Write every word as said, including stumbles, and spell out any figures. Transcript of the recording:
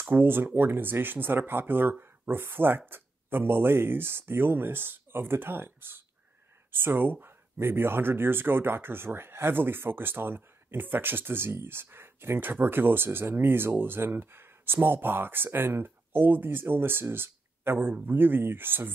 Schools and organizations that are popular reflect the malaise, the illness of the times. So maybe a hundred years ago, doctors were heavily focused on infectious disease, getting tuberculosis and measles and smallpox and all of these illnesses that were really severe.